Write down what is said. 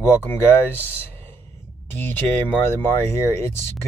Welcome, guys. DJ Marley Mar here. It's